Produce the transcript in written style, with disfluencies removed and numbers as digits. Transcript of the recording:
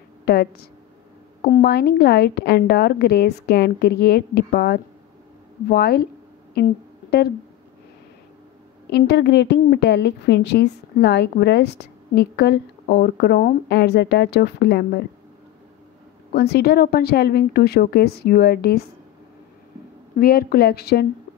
touch. Combining light and dark grays can create depth, while integrating metallic finishes like brushed nickel or chrome adds a touch of glamour. Consider open shelving to showcase your disware collection.